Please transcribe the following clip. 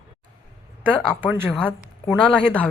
तर आपण जेव्हा कुणालाही दहावी.